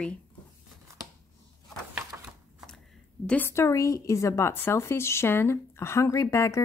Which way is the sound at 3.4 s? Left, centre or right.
Left.